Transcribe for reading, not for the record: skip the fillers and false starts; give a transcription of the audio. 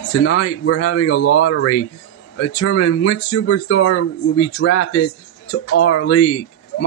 Tonight, we're having a lottery determine which superstar will be drafted to our league.